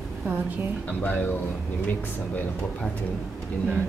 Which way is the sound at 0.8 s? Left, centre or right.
Left.